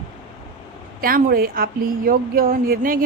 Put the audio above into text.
त्यामुळे आपली योग्य निर्णय.